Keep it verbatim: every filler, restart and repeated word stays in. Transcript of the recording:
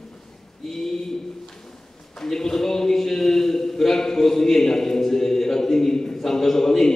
I nie podobało mi się brak porozumienia między radnymi zaangażowanymi.